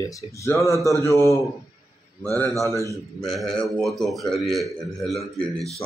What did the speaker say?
ज़्यादातर जो मेरे नॉलेज में है वो तो खैर ये इनहेलेंट यानी।